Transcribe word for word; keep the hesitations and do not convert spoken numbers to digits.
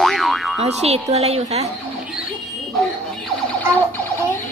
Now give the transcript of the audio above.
อ๋อฉีดตัวอะไรอยู่คะ เอาเอ